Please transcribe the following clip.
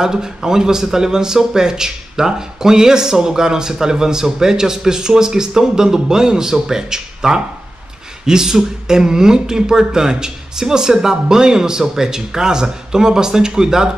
Aonde você está levando seu pet, tá? Conheça o lugar onde você está levando seu pet e as pessoas que estão dando banho no seu pet, tá? Isso é muito importante. Se você dá banho no seu pet em casa, toma bastante cuidado.